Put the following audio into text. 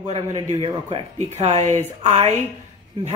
What I'm gonna do here real quick, because I